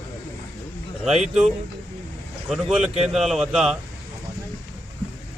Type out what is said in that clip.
రైతు కొనుగోలు కేంద్రాల వద్ద.